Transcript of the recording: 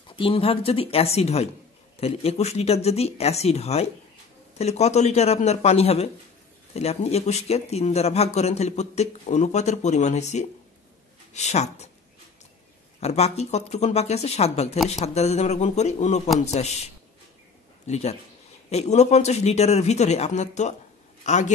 3 ভাগ যদি অ্যাসিড হয়, তাহলে 21 লিটার যদি অ্যাসিড হয় তাহলে কত লিটার আপনার পানি হবে? তাহলে আপনি 21কে 3 দ্বারা ভাগ করেন, তাহলে প্রত্যেক অনুপাতের পরিমাণ হয়েছে 7, আর বাকি কতটুকুন বাকি আছে 7 ভাগ, তাহলে 7 দ্বারা যদি আমরা গুণ করি 49 লিটার। এই 49 লিটারের ভিতরে আপনার তো আগে